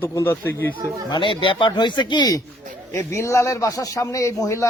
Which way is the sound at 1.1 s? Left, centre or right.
Left.